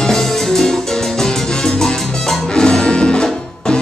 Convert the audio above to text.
(no speech)